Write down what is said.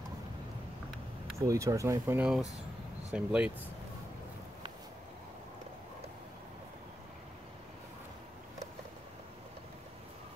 Fully charged 9.0s, same blades.